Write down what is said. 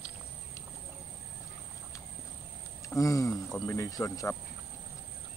Combination, sarap.